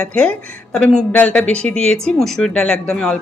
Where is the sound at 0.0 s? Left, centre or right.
Centre.